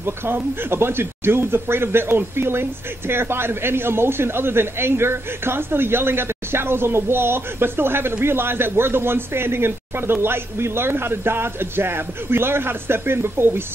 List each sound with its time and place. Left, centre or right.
0.0 s speech: right